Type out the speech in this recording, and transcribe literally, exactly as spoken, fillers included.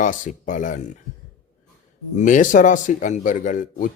ராசி பலன். மேசராசி அன்பர்கள்.